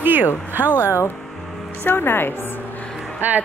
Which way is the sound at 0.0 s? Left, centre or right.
Right.